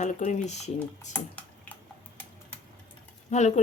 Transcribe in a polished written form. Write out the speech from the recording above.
ভালো করে মিশিয়ে নিচ্ছি। ভালো করে।